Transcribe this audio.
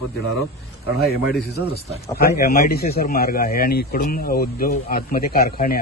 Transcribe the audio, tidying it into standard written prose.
देणार आहोत, कारण हा MIDCचाच रस्ता आहे. हा MIDC sir मार्ग आहे आणि इकडून उद्योग आतमध्ये कारखाने.